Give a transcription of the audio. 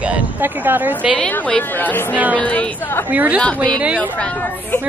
Good. Becca got hers. They didn't wait for us. They really We were just waiting. Real friends. We